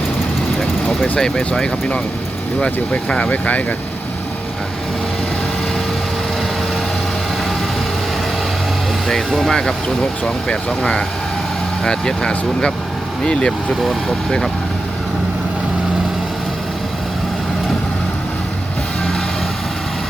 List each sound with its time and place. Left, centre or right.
1.2 s speech: centre
2.9 s speech: left
9.5 s speech: centre